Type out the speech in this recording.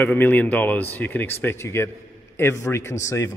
Over $1 million, you can expect you get every conceivable.